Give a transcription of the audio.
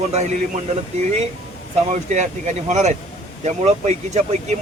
राहिलेली मंडळ तेही समाविष्ट या ठिकाणी होणार आहेत. त्यामुळं पैकीच्या पैकी.